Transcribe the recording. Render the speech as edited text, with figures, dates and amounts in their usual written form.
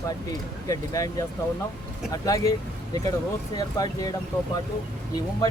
పార్టీగా డిమాండ్ చేస్తూ ఉన్నాం. అట్లాగే ఇక్కడ రోప్స్ ఏర్పాటు చేయడంతో పాటు ఈ ఉమ్మడి